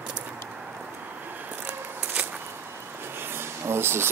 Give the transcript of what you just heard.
Well, this is